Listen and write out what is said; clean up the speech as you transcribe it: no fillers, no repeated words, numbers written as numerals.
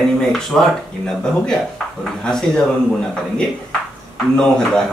यानी में 108, ये 90 हो गया, और यहाँ से जब हम गुना करेंगे 9000।